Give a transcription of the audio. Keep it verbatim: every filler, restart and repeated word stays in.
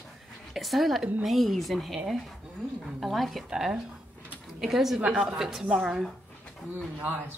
It's so like amazing here. Mm. I like it though. It goes with my outfit nice. Tomorrow. Mm, nice.